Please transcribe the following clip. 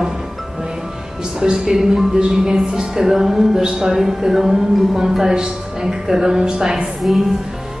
Não é? Isto depois depende muito das vivências de cada um, da história de cada um, do contexto em que cada um está inserido.